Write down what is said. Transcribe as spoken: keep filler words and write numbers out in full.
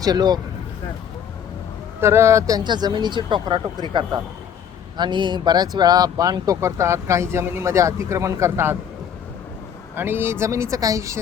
लोक तर त्यांच्या जमिनीची टोकराटोकरी करतात आणि बऱ्याच वेळा बांध टोकरतात, काही जमिनीमध्ये अतिक्रमण करतात आणि जमिनीचं काही.